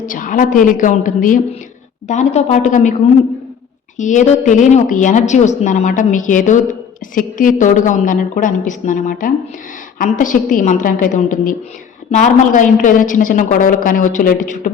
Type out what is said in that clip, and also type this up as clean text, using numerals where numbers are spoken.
చాలా తేలిగ్గా ఉంటుంది. దానితో పాటుగా మీకు ఏదో తెలియని ఒక ఎనర్జీ వస్తుందన్నమాట. మీకు ఏదో శక్తి తోడుగా ఉందని కూడా అనిపిస్తుంది అనమాట. అంత శక్తి ఈ మంత్రానికి అయితే ఉంటుంది. నార్మల్గా ఇంట్లో ఏదైనా చిన్న చిన్న గొడవలు కానివచ్చు, లేదంటే.